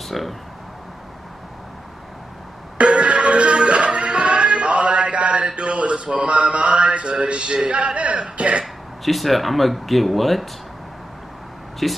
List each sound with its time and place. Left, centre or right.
0.1 s speech: centre
2.8 s music: right
5.6 s a sound: right
9.0 s speech: centre
11.8 s speech: centre